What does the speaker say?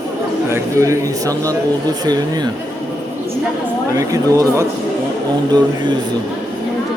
Belki böyle insanlar olduğu söyleniyor. Demek ki doğru bak. 14. yüzyıl.